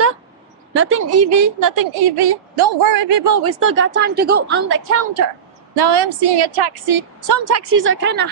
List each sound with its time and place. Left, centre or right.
0.7 s a woman's voice: right
3.4 s a woman's voice: right
5.8 s a woman's voice: right